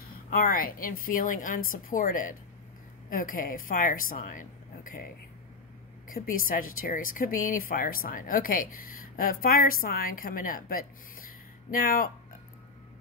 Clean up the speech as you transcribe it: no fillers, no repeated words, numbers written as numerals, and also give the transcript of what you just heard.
All right, and feeling unsupported. Okay, fire sign. Okay. Could be Sagittarius. Could be any fire sign. Okay, fire sign coming up. But now,